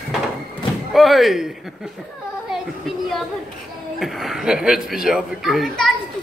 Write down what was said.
Hoi! Jetzt bin ich runtergefallen. Jetzt bin ich runtergefallen. Aber dann ist